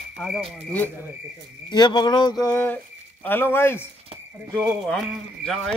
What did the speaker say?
आ जाओ, ये पकड़ो। तो हेलो गाइस, जो हम जहाँ।